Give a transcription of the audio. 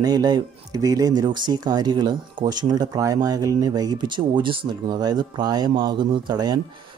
തന്നെയല്ല, ഇവയിലെ നിരോക്സീകാരികൾ കോശങ്ങളുടെ പ്രായമാകലിനെ വൈകിപ്പിച്ച് ഓജസ് നൽകുന്നു. അതായത് പ്രായമാകുന്നത് തടയാൻ